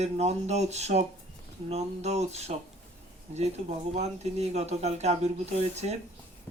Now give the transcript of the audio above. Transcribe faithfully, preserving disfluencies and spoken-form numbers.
নন্দ উৎসব, নন্দ উৎসব যেহেতু ভগবান তিনি গতকালকে আবির্ভূত হয়েছেন।